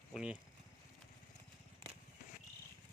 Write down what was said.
ตรงนี้